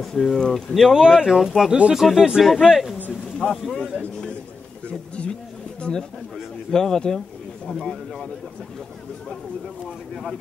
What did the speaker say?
Nirwal, de ce côté, s'il vous plaît. 18, 19, 20, 21.